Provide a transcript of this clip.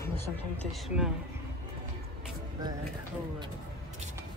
Sometimes they smell bad. Hold up.